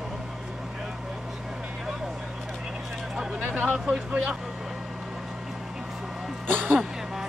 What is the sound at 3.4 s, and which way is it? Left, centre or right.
Speech, right.